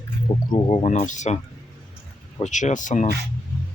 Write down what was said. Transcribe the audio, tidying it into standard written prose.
По кругу вона вся почесана.